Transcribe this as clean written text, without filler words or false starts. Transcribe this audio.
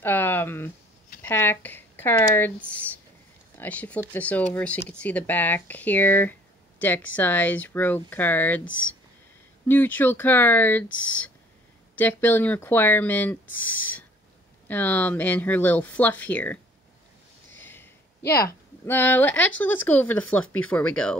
Pack cards. I should flip this over so you can see the back here. Deck size, rogue cards, neutral cards, deck building requirements, and her little fluff here. Yeah, actually, let's go over the fluff before we go.